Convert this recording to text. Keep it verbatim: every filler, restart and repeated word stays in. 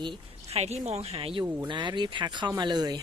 ใครที่มองหาอยู่นะ รีบทักเข้ามาเลย